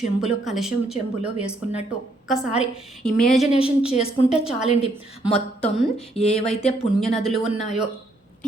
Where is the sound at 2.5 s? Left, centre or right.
Centre.